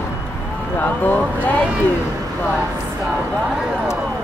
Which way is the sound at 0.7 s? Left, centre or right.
Left.